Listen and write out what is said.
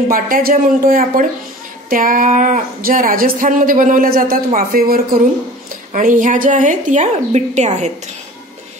बाट्या ज्या म्हणतोय आपण त्या ज्या राजस्थानमध्ये बनवल्या जातात वाफेवर करून, आणि ह्या ज्या आहेत या बिट्ट्या आहेत.